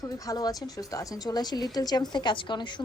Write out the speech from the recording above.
খুবই ভালো আছেন, সুস্থ আছেন। চলে আসি লিটল চ্যাম্পস থেকে। আজকে অনেক।